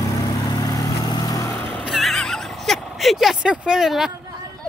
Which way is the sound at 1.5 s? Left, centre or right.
Left.